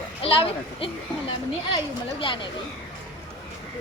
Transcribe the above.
လာပြီလာမင်းအဲ့ဒါယူမလုပ်ပြနဲ့လေ။